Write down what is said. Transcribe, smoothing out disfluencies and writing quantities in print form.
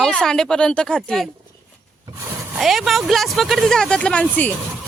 माऊ सांडेपर्यंत खाते. ए भाऊ, ग्लास पकड तिच्या हातातलं मानसी.